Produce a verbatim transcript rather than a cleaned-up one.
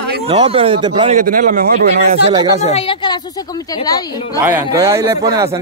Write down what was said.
No, pero de temprano hay que tenerla mejor porque no vaya a hacer la desgracia. Vamos a ir a Carazuce con mi Gladys. Vaya, entonces ahí le pone la sandía.